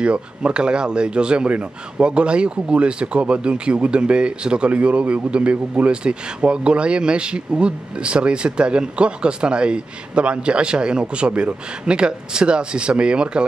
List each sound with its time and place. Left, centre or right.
0.0 s speech: right